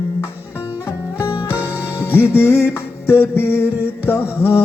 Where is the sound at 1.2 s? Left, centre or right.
Left.